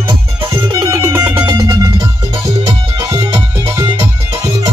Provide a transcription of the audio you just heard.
(no speech)